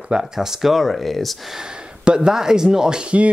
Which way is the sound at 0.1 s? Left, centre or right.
Centre.